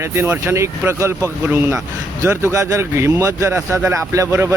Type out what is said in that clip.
3.5 वर्षान एक प्रकल्प करूंक ना. जर तुका जर हिम्मत जर आसा जाल्यार आपल्या बरोबर.